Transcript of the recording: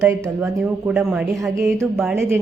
ಗೊತ್ತಾಯ್ತಲ್ವಾ, ನೀವು ಕೂಡ ಮಾಡಿ. ಹಾಗೆ ಇದು ಬಾಳೆ.